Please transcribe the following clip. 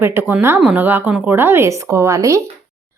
పెట్టుకున్న మునగాకును కూడా వేసుకోవాలి.